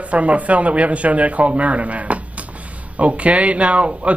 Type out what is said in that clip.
From a film that we haven't shown yet called Mariner Man. Okay, now,